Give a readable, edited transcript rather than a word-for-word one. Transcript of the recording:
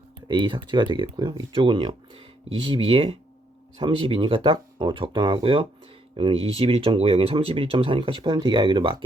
A 삭제가 되겠고요. 이쪽은요. 22에 30이니까 딱 적당하고요. 여기는 21.9에 여기는 31.4니까 10% 이하 여기도 맞겠.